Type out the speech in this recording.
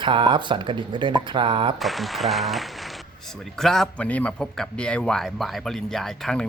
ครับ สั่นกระดิ่งไว้ด้วยนะครับ ขอบคุณครับ สวัสดีครับ วันนี้มาพบกับ DIY by ปริญญาอีกครั้งหนึ่ง.